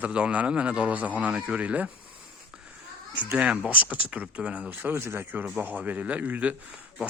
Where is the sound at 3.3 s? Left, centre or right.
Centre.